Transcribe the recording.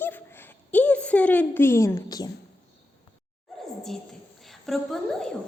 І серединки. Зараз, діти, пропоную.